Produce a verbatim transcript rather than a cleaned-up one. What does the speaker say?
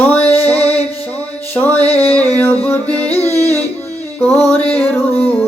শয়ে শয়ে অবধি করে।